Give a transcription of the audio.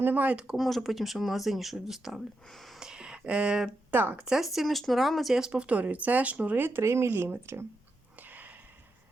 Немає, таку, може, потім ще в магазині щось доставлю. Так, це з цими шнурами, я повторюю, це шнури 3 мм.